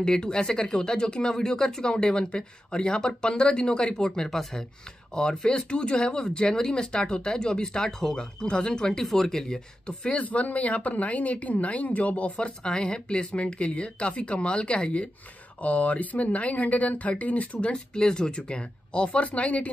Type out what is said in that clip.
Day 2 ऐसे करके होता है, जो कि मैं वीडियो कर चुका हूँ डे 1 पे। और यहाँ पर 15 दिनों का रिपोर्ट मेरे पास है। और फेज 2 जो है वो जनवरी में स्टार्ट होता है, जो अभी स्टार्ट होगा 2024 के लिए। तो फेज 1 में यहाँ पर 989 जॉब ऑफर्स आए हैं प्लेसमेंट के लिए, काफी कमाल का है ये। और इसमें 913 स्टूडेंट्स प्लेस्ड हो चुके हैं। ऑफर्स 989।